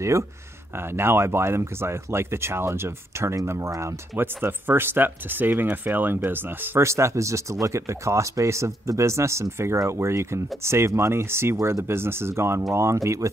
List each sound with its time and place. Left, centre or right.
0.7 s speech: right
4.2 s speech: right
6.8 s speech: right